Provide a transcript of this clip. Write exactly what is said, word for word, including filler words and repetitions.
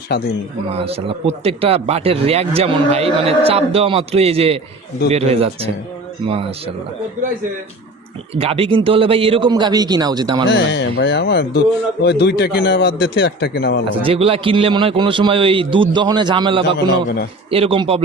স্বাধীন। মাশাআল্লাহ, প্রত্যেকটা বাটের র্যাক যেমন ভাই, মানে চাপ দেওয়া মাত্রই এই যে বের হয়ে যাচ্ছে। মাশাআল্লাহ, গাভী কিনতে হলে ভাই এরকম গাভী কিনা উচিত আমার মনে হয়। হ্যাঁ হ্যাঁ ভাই, আমার দু- ওই দুইটা কেনা বাদ দিতে একটা কেনা ভালো। আচ্ছা, যেগুলা কিনলে মনে হয় কোনো সময় ওই দুধ দহনে ঝামেলা বা কোনো ঝামেলা হবে না। এরকম প্রবলেম।